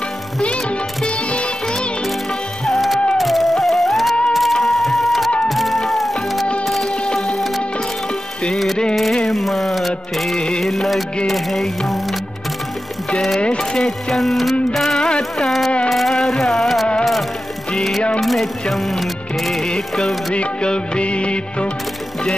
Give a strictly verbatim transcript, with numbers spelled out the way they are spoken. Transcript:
तेरे माथे लगे हैं यूं जैसे चंदा तारा, जिया में चमके कभी कभी तो।